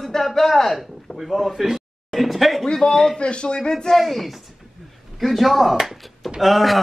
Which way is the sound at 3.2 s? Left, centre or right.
Left.